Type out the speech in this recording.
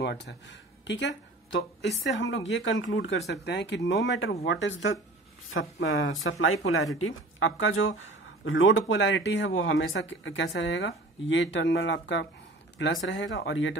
है, ठीक है। तो इससे हम लोग ये कंक्लूड कर सकते हैं कि no matter what is the supply polarity, आपका जो लोड पोलैरिटी है वो हमेशा कैसा रहेगा, ये टर्मिनल आपका प्लस रहेगा और ये।